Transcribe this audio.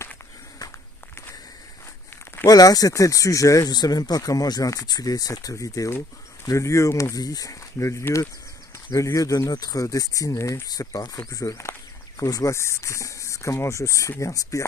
Voilà, c'était le sujet. Je ne sais même pas comment j'ai intitulé cette vidéo. Le lieu où on vit, le lieu de notre destinée. Je sais pas, faut que je vois comment je suis inspiré.